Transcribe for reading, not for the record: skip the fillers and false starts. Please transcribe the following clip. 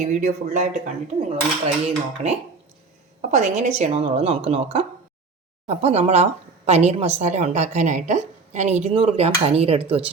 ഈ വീഡിയോ ഫുള്ളായിട്ട് കണ്ടിട്ട് നിങ്ങളൊന്ന് ട്രൈ ചെയ്ത് നോക്കണേ. അപ്പോൾ അതെങ്ങനെ ചെയ്യണമെന്നുള്ളത് നമുക്ക് നോക്കാം. അപ്പോൾ നമ്മൾ ആ പനീർ മസാല ഉണ്ടാക്കാനായിട്ട് ഞാൻ 200 ഗ്രാം പനീർ എടുത്ത് വെച്ചിട്ടുണ്ട്.